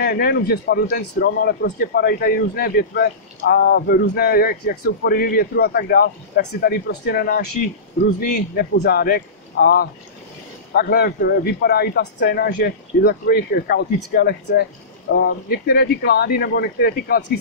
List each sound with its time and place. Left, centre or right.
0.0 s speech: left